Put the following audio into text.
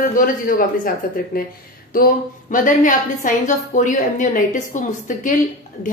दोनों चीजों को आपने साथ साथ रखना है। तो मदर में आपने साइंस ऑफ कोरियोएमनियोनाइटिस को मुस्तकिल